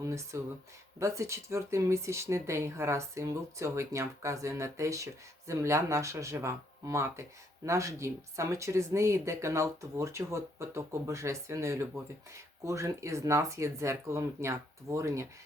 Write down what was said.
Силу. 24-й місячний день гора, символ цього дня, вказує на те, що земля наша жива, мати, наш дім. Саме через неї йде канал творчого потоку божественної любові. Кожен із нас є дзеркалом дня творення.